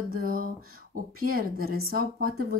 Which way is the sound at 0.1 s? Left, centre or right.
Right.